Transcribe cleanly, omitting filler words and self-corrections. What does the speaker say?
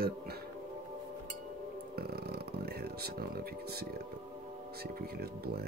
On his, I don't know if you can see it, but see if we can just blend.